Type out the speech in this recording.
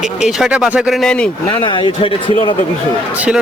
এই ছয়টা বাছাই করে নেয়নি? না না, এই ছয়টা ছিল না তো কিছু। ছিল।